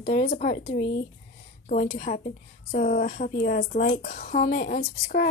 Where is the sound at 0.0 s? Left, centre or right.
Left.